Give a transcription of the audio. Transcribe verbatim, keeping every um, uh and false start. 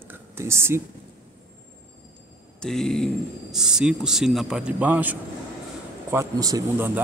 Tem cinco, tem cinco sinos na parte de baixo, quatro no segundo andar.